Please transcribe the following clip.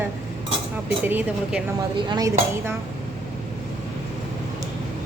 அப்படி தெரியுது உங்களுக்கு என்ன மாதிரி. ஆனால் இது நெய் தான்.